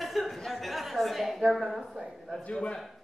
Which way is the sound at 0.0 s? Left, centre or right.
Centre.